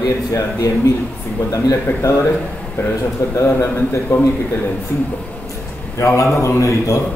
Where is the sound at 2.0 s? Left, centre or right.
Left.